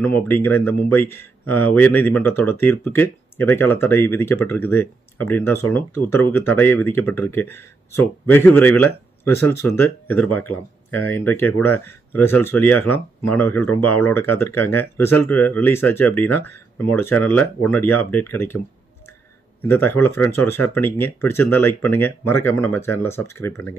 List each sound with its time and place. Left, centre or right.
0.0 s speech: centre
19.7 s speech: centre